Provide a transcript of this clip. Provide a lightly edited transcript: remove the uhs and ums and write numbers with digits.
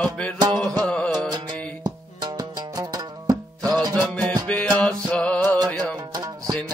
روحانی تا دم بیاسایم.